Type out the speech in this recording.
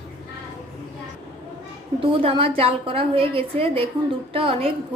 দুধ আমার জাল করা হয়ে গেছে। দেখুন দুধটা অনেক।